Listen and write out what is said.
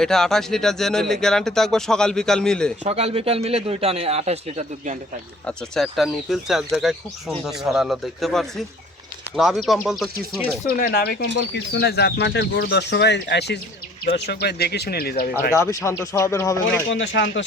এটা 28 litre genuinely guarantee থাকবে সকাল বিকাল মিলে। সকাল বিকাল মিলে দুই টানে 28 লিটার দুধ গ্যারান্টি থাকবে। আচ্ছা, চারটা নিপিল চার জায়গায় খুব সুন্দর ছড়ানো দেখতে পাচ্ছি। নাভি কম্বল তো কিছু নেই। কিচ্ছু নাই, নাভি কম্বল কিচ্ছু নাই। জাতমাটের গরু দর্শক ভাই আসি, দর্শক ভাই দেখে শুনে নিয়ে যাবে ভাই। আর গাভী শান্ত স্বভাবের হবে ভাই? পরিপূর্ণ শান্ত।